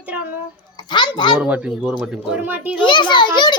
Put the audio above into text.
मित्रांनो. गोरमाटी, गोरमाटी. गोरमाटी.